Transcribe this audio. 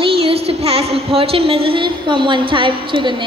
Used to pass important messages from one type to the next.